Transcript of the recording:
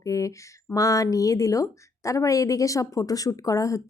ওকে মা নিয়ে দিল। তারপরে এদিকে সব ফটোশ্যুট করা হচ্ছে।